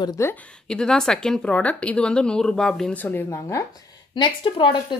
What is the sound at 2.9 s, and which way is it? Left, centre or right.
Speech, left.